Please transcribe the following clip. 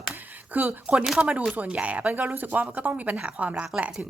คือคนที่เข้ามาดูส่วนใหญ่อะเปิ้ลก็รู้สึกว่ามันก็ต้องมีปัญหาความรักแหละถึง